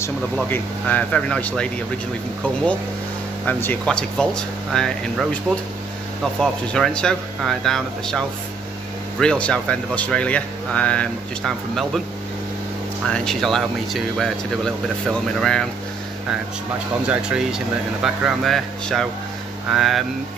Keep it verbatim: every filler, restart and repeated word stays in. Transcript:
Some of the vlogging. Uh, very nice lady, originally from Cornwall, owns the Aquatic Vault uh, in Rosebud, not far from Sorrento, uh, down at the south, real south end of Australia, um, just down from Melbourne. And she's allowed me to uh, to do a little bit of filming around. Um, some nice bonsai trees in the in the background there. So um,